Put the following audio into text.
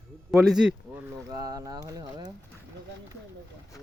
বলেছি। ও লোকা না হলে হবে।